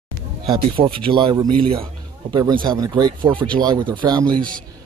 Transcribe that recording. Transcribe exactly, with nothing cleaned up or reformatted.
Happy fourth of July, Romelia. Hope everyone's having a great fourth of July with their families.